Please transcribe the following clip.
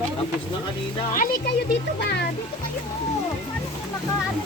Tapos na kanina. Ali kayo dito ba? Dito kayo. Paano ka makaano?